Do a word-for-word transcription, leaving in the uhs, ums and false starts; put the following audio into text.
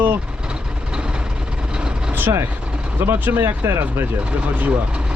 trzech. Zobaczymy, jak teraz będzie wychodziła.